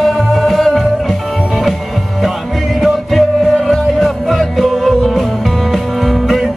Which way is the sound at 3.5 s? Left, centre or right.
Centre.